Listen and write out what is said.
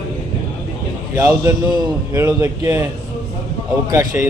ಯಾವುದನ್ನು ಹೇಳೋದಕ್ಕೆ ಅವಕಾಶ ಇಲ್ಲ.